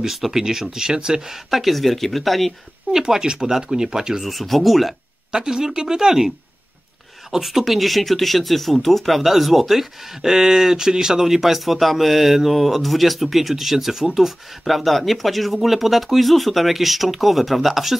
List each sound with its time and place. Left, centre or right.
0.0 s speech: centre
1.3 s speech: centre
2.9 s speech: centre
4.3 s speech: centre
5.3 s speech: centre
7.4 s speech: centre